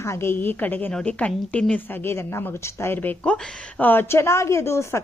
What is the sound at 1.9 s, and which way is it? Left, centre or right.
A woman's voice, left.